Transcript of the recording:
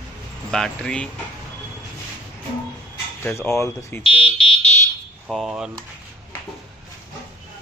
Battery. It has all the features, horn.